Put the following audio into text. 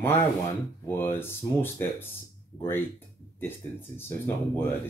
My one was small steps, great distances. So it's not a word.